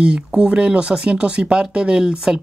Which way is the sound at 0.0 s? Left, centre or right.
Centre.